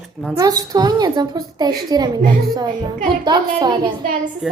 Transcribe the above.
Mən şut oynayacağam, prosta dəyişdirirəm indi aksesuarını. Bu da Karakterlərimin aksesuarı. 100 dənəsi.